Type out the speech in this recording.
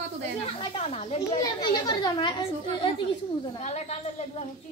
ইয়ে করে দাও না, এতে কিছু বুঝে না।